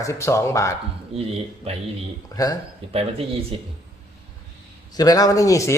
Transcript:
52 บาท อีหลี ไปอีหลี ฮะ สิไปวันที่ 20 สิไปลาววันที่